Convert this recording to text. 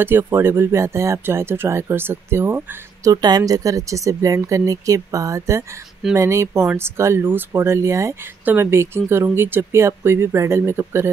बहुत ही अफोर्डेबल भी आता है, आप चाहे तो ट्राई कर सकते हो। तो टाइम देकर अच्छे से ब्लेंड करने के बाद मैंने पॉन्ड्स का लूज़ पाउडर लिया है, तो मैं बेकिंग करूँगी। जब भी आप कोई भी ब्राइडल मेकअप कर रहे